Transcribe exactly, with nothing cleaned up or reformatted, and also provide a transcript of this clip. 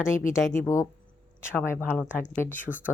এখানেই বিদায় নিব। সবাই ভালো থাকবেন, সুস্থ।